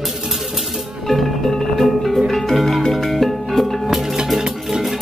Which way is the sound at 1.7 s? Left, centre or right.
Centre.